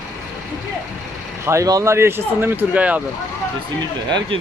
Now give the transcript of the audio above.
Hayvanlar yaşasın değil mi Turgay abi? Kesinlikle. Herkes.